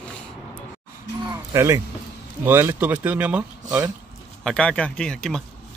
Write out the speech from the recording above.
Eli, modele tu vestido, mi amor. A ver. Acá, acá, aquí, aquí más.